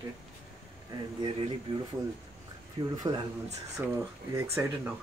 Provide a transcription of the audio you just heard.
And they are really beautiful, beautiful animals. So we're excited now.